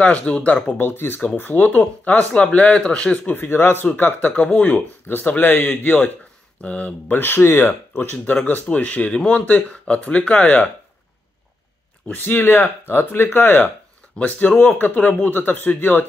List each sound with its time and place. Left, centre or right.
0.0 s speech: centre
0.7 s speech: left; by 3.2 s centre
3.3 s speech: left
3.8 s speech: left
7.9 s speech: left
12.1 s speech: left